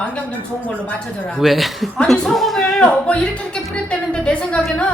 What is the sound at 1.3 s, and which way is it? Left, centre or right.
A woman's voice, centre.